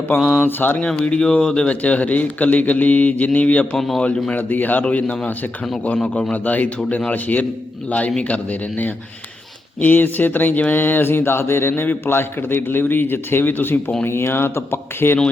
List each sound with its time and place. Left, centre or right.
0.1 s a man's voice: left
1.0 s speech: left
1.7 s a man's voice: left
3.8 s a man's voice: centre
4.0 s speech: left
4.4 s a man's voice: left
6.3 s a man's voice: left
14.0 s a man's voice: left